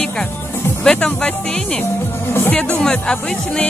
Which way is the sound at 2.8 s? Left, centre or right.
Centre.